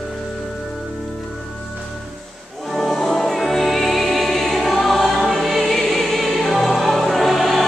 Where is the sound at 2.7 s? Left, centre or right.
Centre.